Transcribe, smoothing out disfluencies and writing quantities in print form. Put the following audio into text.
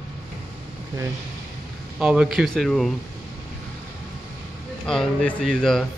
Okay, our QC room. And this is the